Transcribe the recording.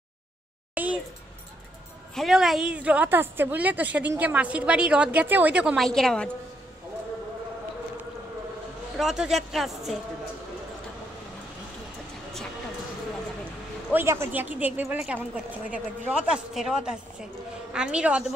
Hello guys, রথ আসছে বুঝলে তো, সেদিনকে মাসির বাড়ি রথ গেছে, ওই দেখো মাইকের আওয়াজ, রথযাত্রা আসছে। ওই দেখো জ্যাকি দেখবে বলে কেমন করছে, ওই দেখো রথ আসছে, রথ আসছে। আমি রথ।